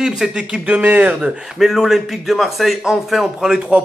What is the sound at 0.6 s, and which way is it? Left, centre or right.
Speech, right.